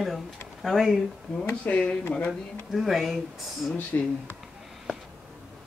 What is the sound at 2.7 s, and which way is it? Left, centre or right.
Speech, centre.